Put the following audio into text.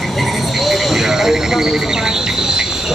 Yeah.